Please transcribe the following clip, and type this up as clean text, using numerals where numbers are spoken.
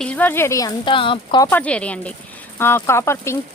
Silver zari అంతా copper zari అండి. Copper pink.